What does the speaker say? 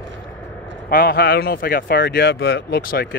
I don't know if I got fired yet, but looks like it.